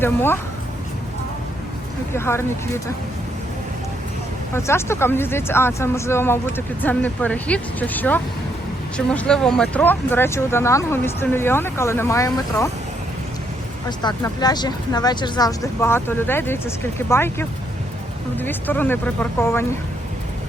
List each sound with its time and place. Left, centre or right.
0.0 s speech: centre
2.1 s speech: centre
4.5 s speech: centre
14.0 s speech: centre